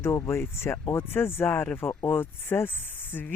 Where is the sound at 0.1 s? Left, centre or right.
Left.